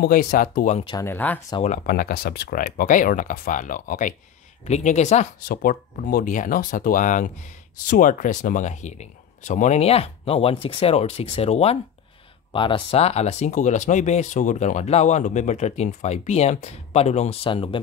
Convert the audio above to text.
Mo guys sa atuang channel ha, sa wala pa naka-subscribe, okay, or naka-follow. Okay. Click nyo guys ha, support mo diha no sa tuang Swertres na mga hearing. So mo na niya, no, 160 or 601 para sa alas 5 alas 9 sugod karong adlaw, November 13, 5 PM padulong sa November.